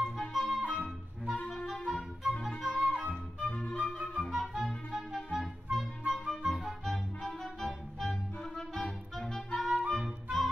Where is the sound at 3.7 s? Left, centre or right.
Right.